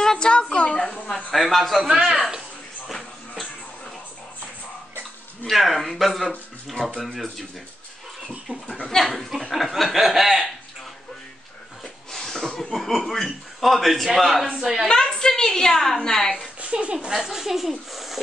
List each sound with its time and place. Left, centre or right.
0.0 s a sound: centre
0.3 s a sound: left
1.1 s speech: centre
2.9 s music: centre
5.5 s a man's voice: centre
8.8 s a man's voice: centre
9.3 s chuckle: centre
11.8 s a sound: centre
12.7 s a man's voice: centre
14.6 s chuckle: centre
14.9 s a woman's voice: centre
16.3 s a woman's voice: right
17.1 s chuckle: centre